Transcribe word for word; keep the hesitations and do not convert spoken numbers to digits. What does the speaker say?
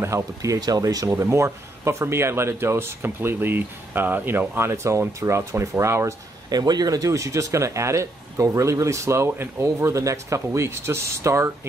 Help with pH elevation a little bit more. But for me, I let it dose completely, uh, you know, on its own throughout twenty-four hours. And what you're gonna do is you're just gonna add it, go really, really slow, and over the next couple weeks, just start.